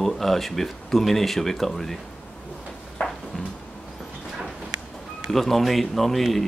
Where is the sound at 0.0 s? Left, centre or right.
Centre.